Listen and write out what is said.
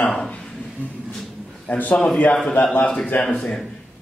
And some of you after that last exam are saying,